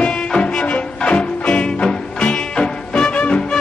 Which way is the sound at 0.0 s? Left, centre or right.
Left.